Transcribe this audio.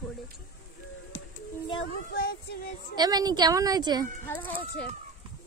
লেবু পড়েছে। এ মেনি, কেমন হয়েছে? ভালো হয়েছে।